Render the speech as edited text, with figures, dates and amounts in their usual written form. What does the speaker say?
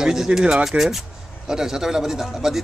Pinche Chini se la va a creer. Otra vez la patita, la patita.